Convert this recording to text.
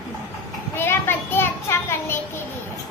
मेरा बर्थडे अच्छा करने के लिए।